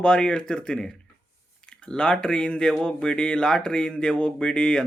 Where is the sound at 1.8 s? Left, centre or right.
Left.